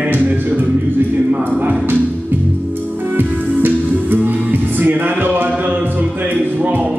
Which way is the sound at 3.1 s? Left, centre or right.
Right.